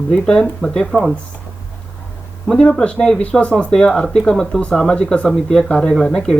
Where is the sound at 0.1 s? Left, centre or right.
Centre.